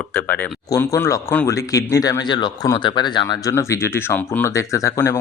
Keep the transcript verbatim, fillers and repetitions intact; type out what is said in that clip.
করতে পারে। কোন কোন লক্ষণগুলি কিডনি ড্যামেজের লক্ষণ হতে পারে জানার জন্য ভিডিওটি সম্পূর্ণ দেখতে থাকুন এবং।